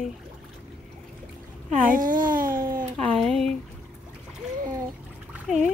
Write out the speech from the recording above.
Hi. Hi. Hey.